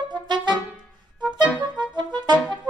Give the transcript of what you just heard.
(no speech)